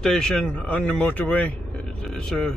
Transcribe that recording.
Station on the motorway. It's a